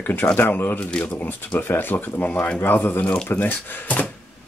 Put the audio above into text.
I downloaded the other ones, to be fair, to look at them online rather than open this.